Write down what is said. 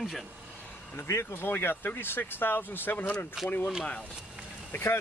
Engine. And the vehicle's only got 36,721 miles. The car